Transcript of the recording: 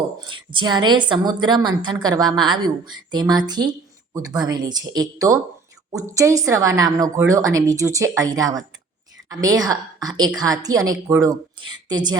જ્યારે સમુદ્ર મંથન કરવામાં આવ્યું તેમાંથી ઉદ્ભવેલી છે. એક તો ઉચ્ચૈશ્રવા નામનો ઘોડો અને બીજું છે ઐરાવત. આ બે, એક હાથી અને એક ઘોડો, તે.